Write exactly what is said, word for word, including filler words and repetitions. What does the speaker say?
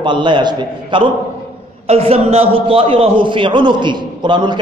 পাল্লায় আসবে। কারণ আলজামনাহু তাইরাহু ফি উনুকি, কোরআনুল।